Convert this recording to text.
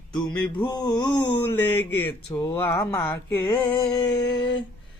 তুমি ভুলে গেছো আমাকে।